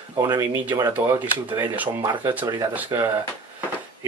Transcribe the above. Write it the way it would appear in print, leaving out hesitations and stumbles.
A una mitja marató aquí a Ciutadella. Són marques, la veritat és que.